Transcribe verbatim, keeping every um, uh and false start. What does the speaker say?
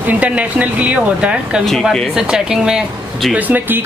International के लिए होता है, कभी कभार जैसे चेकिंग में जी। तो इसमें की।